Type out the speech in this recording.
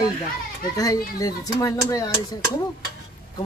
Entonces le decimos el nombre, dice, ¿cómo?